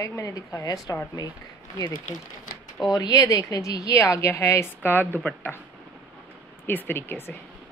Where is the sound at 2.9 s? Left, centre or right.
Left.